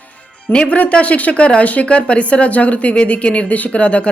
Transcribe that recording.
ನಿವೃತ್ತ ಶಿಕ್ಷಕ ರಾಜಶೇಖರ್, ಪರಿಸರ ಜಾಗೃತಿ ವೇದಿಕೆ ನಿರ್ದೇಶಕರಾದ.